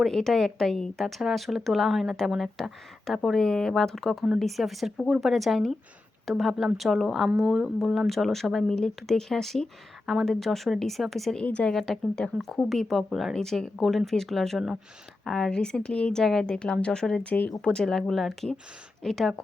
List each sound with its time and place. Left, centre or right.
0.0 s a woman's voice: centre
1.0 s speech: centre
2.6 s a woman's voice: centre
7.4 s speech: centre
7.8 s speech: centre
11.4 s a woman's voice: left
11.7 s a woman's voice: centre; by 16.2 s left
16.2 s a woman's voice: centre
17.2 s speech: left
17.6 s a woman's voice: centre